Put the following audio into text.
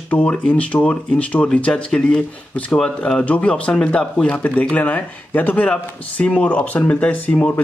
Store, in store recharge के लिए, उसके बाद जो भी ऑप्शन मिलता है आपको यहाँ पे देख लेना है, या तो फिर आप सी मोर ऑप्शन मिलता है, सी मोर पे।